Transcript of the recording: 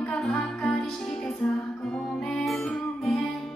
かばっかりしてさ、ごめんね。